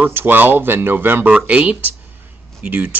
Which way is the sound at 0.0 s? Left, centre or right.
Right.